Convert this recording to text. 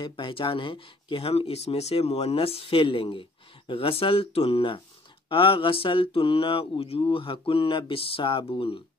पहचान है कि हम इसमें से मुअन्नस फ़ेल लेंगे। गसल तुन्ना, अ गसल तुन्ना उजूहकुन्ना बिस्साबूनी।